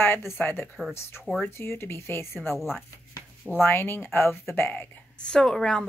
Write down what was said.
The side that curves towards you, to be facing the lining of the bag. So around